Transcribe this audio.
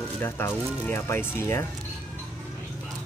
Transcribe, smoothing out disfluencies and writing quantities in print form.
Udah tahu ini apa isinya.